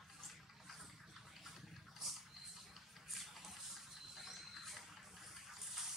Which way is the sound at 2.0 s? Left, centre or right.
Centre.